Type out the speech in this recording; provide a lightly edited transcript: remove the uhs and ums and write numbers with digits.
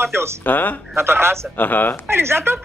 Matheus? Hã? Na tua casa? Aham. Ele já topou.